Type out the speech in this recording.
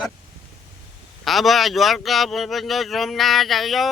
હા ભાઈ, દ્વારકા, પોરબંદર, સોમનાથ આવી જાઓ.